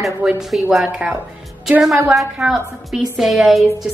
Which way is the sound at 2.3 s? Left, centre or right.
Centre.